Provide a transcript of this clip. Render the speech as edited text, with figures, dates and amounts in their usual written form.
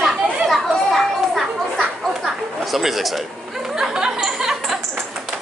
Somebody's excited.